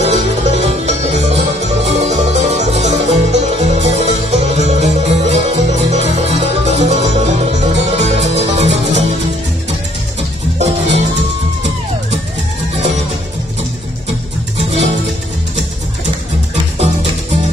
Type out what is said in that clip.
(no speech)